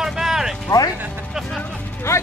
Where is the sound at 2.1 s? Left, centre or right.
Left.